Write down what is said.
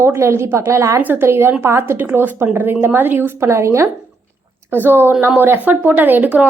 போர்ட்டில் எழுதி பார்க்கலாம், இல்லை ஆன்சர் தெரியுதான்னு பார்த்துட்டு க்ளோஸ் பண்ணுறது, இந்த மாதிரி யூஸ் பண்ணாதீங்க. ஸோ நம்ம ஒரு எஃபர்ட் போட்டு அதை எடுக்கிறோம்.